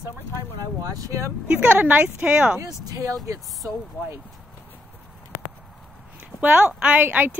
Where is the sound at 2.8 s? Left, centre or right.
Right.